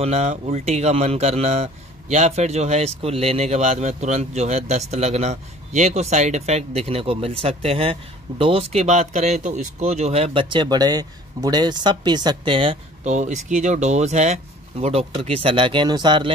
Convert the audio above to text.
होना, उल्टी का मन करना, या फिर जो है इसको लेने के बाद में तुरंत जो है दस्त लगना, ये कुछ साइड इफ़ेक्ट दिखने को मिल सकते हैं। डोज की बात करें तो इसको जो है बच्चे, बड़े, बूढ़े सब पी सकते हैं। तो इसकी जो डोज है वो डॉक्टर की सलाह के अनुसार लें।